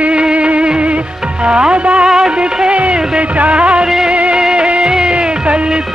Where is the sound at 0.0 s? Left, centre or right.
Right.